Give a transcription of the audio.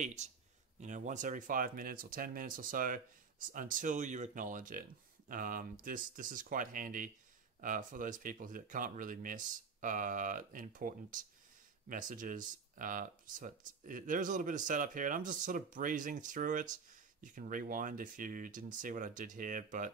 You know, once every 5 minutes or 10 minutes or so until you acknowledge it. This is quite handy for those people that can't really miss important messages. So there's a little bit of setup here, and I'm just sort of breezing through it. You can rewind if you didn't see what I did here, but